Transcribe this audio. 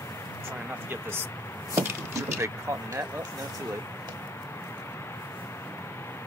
Trying not to get this jerkbait caught in the net. Oh, no, too late.